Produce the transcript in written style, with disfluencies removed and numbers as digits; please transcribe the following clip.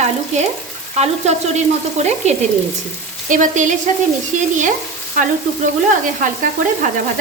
আলুকে আলু চচ্চড়ির মতো করে কেটে নিয়েছি। এবার তেলের সাথে মিশিয়ে নিয়ে আলুর টুকরোগুলো আগে হালকা করে ভাজা ভাজা।